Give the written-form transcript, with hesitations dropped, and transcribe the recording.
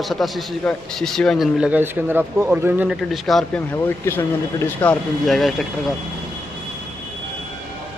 87 CC का engine मिलेगा इसके अंदर आपको। और जो इंजन रेटेड इसका RPM है वो 2100 इंजन रेटेड इसका RPM दिया गया इस ट्रैक्टर का।